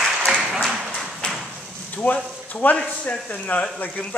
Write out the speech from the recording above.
To what extent, and like in